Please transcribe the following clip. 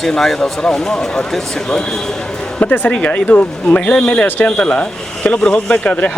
ನಾಯಿ ಇದಾವೆ ಸರ್, ಅವನು ಅತಿ ಶೀಘ್ರವಾಗಿ ಹಿಡಿತೀವಿ. ಮತ್ತು ಸರ್, ಈಗ ಇದು ಮಹಿಳೆ ಮೇಲೆ ಅಷ್ಟೇ ಅಂತಲ್ಲ, ಕೆಲವೊಬ್ರು ಹೋಗಬೇಕಾದ್ರೆ.